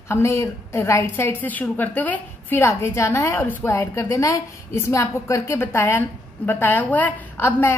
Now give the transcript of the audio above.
हमने right side से शुरू करते हुए फिर आगे जाना है और इसको ऐड कर देना है। इसमें आपको करके बताया हुआ है। अब मैं